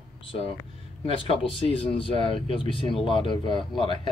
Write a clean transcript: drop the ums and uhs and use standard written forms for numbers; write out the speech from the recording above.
So next couple seasons, you guys will be seeing a lot of.